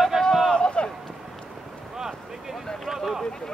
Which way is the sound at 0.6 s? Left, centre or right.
Left.